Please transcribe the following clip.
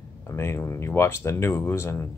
I mean, when you watch the news and